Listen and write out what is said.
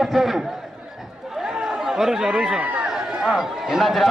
ஒரு நிமிஷம், ஒரு நிமிஷம். என்னாச்சுடா?